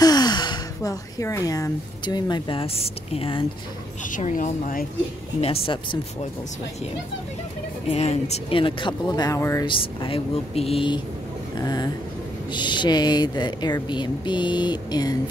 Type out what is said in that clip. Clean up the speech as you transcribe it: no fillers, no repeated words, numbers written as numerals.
Well, here I am doing my best and sharing all my mess ups and foibles with you. And in a couple of hours, I will be chez the Airbnb in